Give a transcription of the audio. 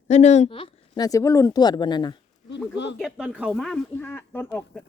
เฮ้ยหนึ่ง นั่นสิว่ารุ่นตรวจบ่นั่นน่ะ มึงคือบ่เก็บตอนเข้ามาอีห่าตอนออก